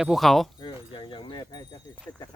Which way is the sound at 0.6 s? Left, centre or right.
Left.